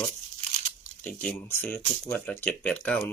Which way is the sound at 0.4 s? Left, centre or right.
Right.